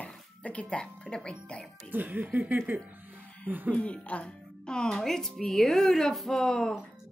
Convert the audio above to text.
Look at that. Put it right there, baby. Yeah. Oh, it's beautiful.